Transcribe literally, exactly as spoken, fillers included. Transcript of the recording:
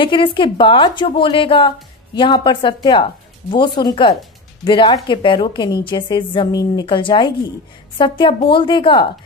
लेकिन इसके बाद जो बोलेगा यहाँ पर सत्या, वो सुनकर विराट के पैरों के नीचे से जमीन निकल जाएगी। सत्या बोल देगा।